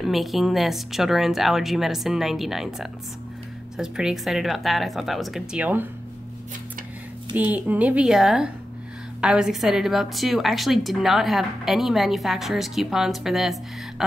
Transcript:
Making this children's allergy medicine 99 cents. So I was pretty excited about that. I thought that was a good deal. The Nivea, I was excited about too. I actually did not have any manufacturer's coupons for this.